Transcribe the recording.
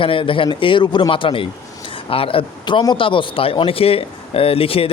এখানে দেখেন এর উপরে মাত্রা নেই। আর ত্রমতাবস্থায় অনেকে লিখে।